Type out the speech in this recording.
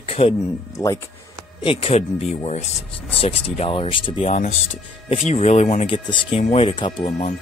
It couldn't be worth $60, to be honest. If you really want to get this game, wait a couple of months.